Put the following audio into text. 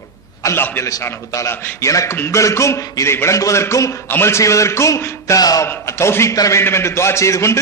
அல்லாஹ் ஜல்ல ஷானஹு தஆலா எனக்கும் உங்களுக்கும் இதை விளங்குவதற்கும் அமல் செய்வதற்கும் தௌஃபீக் தர வேண்டும் என்று துஆ செய்து கொண்டு.